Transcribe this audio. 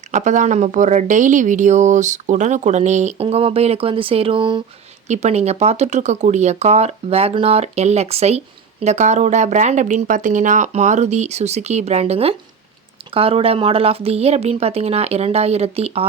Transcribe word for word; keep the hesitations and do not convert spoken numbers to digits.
அப்போ தான் நம்ம போடுற டெய்லி வீடியோஸ் உடனுக்குடனே உங்கள் மொபைலுக்கு வந்து சேரும். இப்போ நீங்கள் பார்த்துட்ருக்கக்கூடிய car Wagon R LXI. இந்த காரோட பிராண்ட் அப்படின்னு பார்த்தீங்கன்னா மாருதி சுசுகி பிராண்டுங்க. காரோட model of the year அப்படின்னு பார்த்தீங்கன்னா இரண்டாயிரத்தி.